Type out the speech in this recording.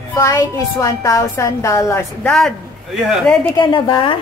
Fine is $1,000. Dad, ready ka na ba?